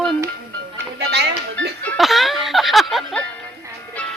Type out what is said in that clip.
Punta tayo.